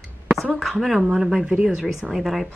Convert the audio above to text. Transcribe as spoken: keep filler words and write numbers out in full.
Someone commented on one of my videos recently that I